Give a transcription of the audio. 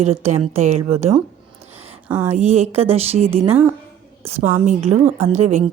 ಇರುತ್ತೆ ಅಂತ ಹೇಳ್ಬೋದು. ಈ ಏಕಾದಶಿ ದಿನ ಸ್ವಾಮಿಗಳು ಅಂದರೆ.